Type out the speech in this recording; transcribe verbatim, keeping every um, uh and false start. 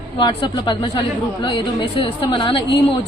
వాట్సాప్లో పద్మశాలి గ్రూప్లో ఏదో మెసేజ్ వస్తే మా నాన్న ఈమోజీ.